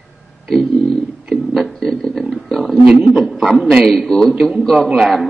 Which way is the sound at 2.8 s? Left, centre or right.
Centre.